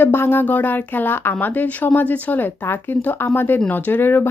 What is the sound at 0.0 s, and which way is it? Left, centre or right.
Speech, left.